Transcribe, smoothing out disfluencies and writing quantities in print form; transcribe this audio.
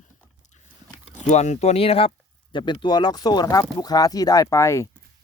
ส่วนตัวนี้นะครับจะเป็นตัวล็อกโซ่นะครับ ลูกค้าที่ได้ไป